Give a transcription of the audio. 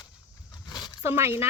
สมัยนั้